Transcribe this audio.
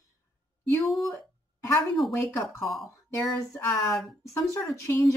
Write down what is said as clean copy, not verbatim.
You having a wake-up call. There's some sort of change.